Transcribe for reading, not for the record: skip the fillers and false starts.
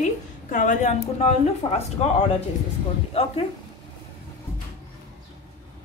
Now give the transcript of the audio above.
కావాలి అనుకున్న వాళ్ళు ఫాస్ట్గా ఆర్డర్ చేసేసుకోండి. ఓకే.